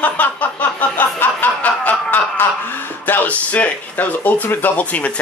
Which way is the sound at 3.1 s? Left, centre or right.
Left.